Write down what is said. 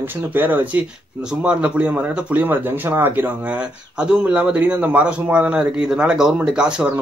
Junction பேரை வச்சு சும்மா இருந்த புளிய மரத்தை புளிய மரம் ஜங்ஷனாக ஆக்கிடுவாங்க. அதுவும் இல்லாமல் திடீர்னு அந்த மரம் சும்மா தானே இருக்குது, இதனால கவர்மெண்ட் காசு வரணும்.